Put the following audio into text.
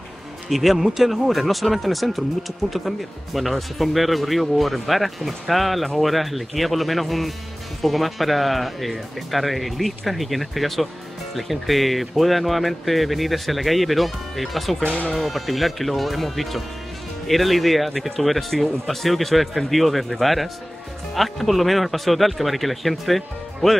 Y vean muchas de las obras, no solamente en el centro, en muchos puntos también. Bueno, ese fue un breve recorrido por Varas, como está las obras, le queda por lo menos un poco más para estar listas y que en este caso la gente pueda nuevamente venir hacia la calle, pero pasa un fenómeno particular que lo hemos dicho. Era la idea de que esto hubiera sido un paseo que se hubiera extendido desde Varas hasta por lo menos el Paseo Talca, para que la gente pueda